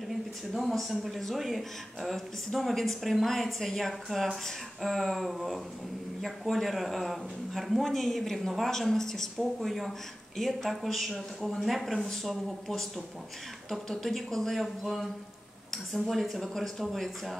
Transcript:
Він підсвідомо символізує, підсвідомо він сприймається як колір гармонії, врівноваженості, спокою і також такого непримусового поступу. Тобто тоді, коли в символіці використовується